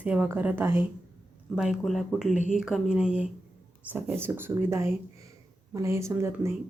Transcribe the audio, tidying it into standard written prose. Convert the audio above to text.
सेवा करत आहे. बायकोला कुठलीही कमी नाही आहे, सगळ्या सुखसुविधा आहे. मला हे समजत नाही.